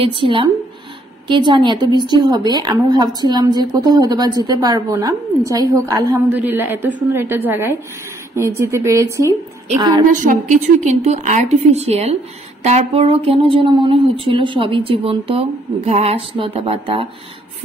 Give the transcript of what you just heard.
গিয়েছিলাম, কে জানে এত বৃষ্টি হবে। আমরা ভাবছিলাম যে কোথাও হয়তো বা যেতে পারবো না। যাই হোক, আলহামদুলিল্লাহ এত সুন্দর একটা জায়গায় যেতে পেরেছি। এখানকার সবকিছুই কিন্তু আর্টিফিশিয়াল, তারপরও কেন যেন মনে হচ্ছিল সবই জীবন্ত, ঘাস, লতা পাতা।